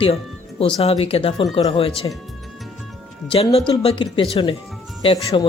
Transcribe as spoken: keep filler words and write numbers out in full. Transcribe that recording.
ও সাহাবীকে দাফন করা হয়েছে। জান্নাতুল বাকির পেছনে এক সময়।